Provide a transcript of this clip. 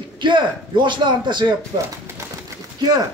Ikki yoshlarni tashlayapman. Ikki.